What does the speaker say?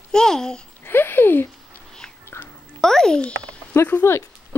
Yeah. Hey. Oi. Look, look, look.